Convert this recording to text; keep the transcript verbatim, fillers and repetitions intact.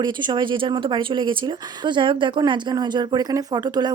করিয়েছি, সবাই যে যার মতো বাড়ি চলে গেছিলো। তো যাই হোক, দেখো নাচ গান হয়ে যাওয়ার পর এখানে ফটো তোলা।